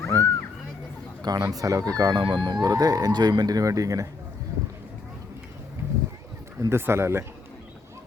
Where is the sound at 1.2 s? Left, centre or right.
Right.